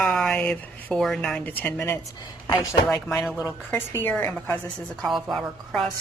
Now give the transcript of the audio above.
For 9 to 10 minutes. I actually like mine a little crispier, and because this is a cauliflower crust,